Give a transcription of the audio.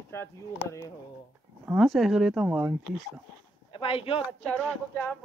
شاید یو غرے ہو۔ ہاں، سے غرے تام والنگ تھیستا۔ اے بھائی، یو۔